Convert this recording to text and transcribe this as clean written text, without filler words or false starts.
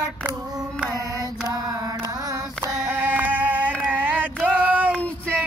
खाटू में जाना से। जो उसे।